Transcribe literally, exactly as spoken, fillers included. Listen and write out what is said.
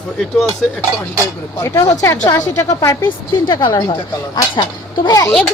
এটাও আছে একশো আশি টাকা করে per এটা হচ্ছে একশো আশি টাকা পার পিস, তিনটা কালার হয়। তিনটা colour। আচ্ছা, তো ভাইয়া।